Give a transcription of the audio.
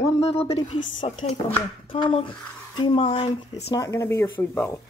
One little bitty piece of tape on the caramel. Do you mind? It's not going to be your food bowl.